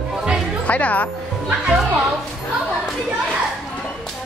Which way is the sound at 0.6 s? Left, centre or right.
Left.